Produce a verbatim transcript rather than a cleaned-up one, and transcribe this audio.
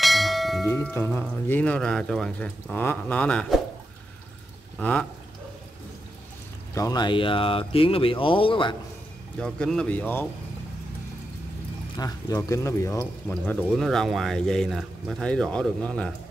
Mình dí cho nó, dí nó ra cho bạn xem. Đó, nó nè. Đó. Chỗ này uh, kiến nó bị ố các bạn, do kính nó bị ố. À, do kính nó bị ố, mình phải đuổi nó ra ngoài vậy nè mới thấy rõ được nó nè.